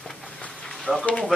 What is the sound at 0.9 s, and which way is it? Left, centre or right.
Speech, centre.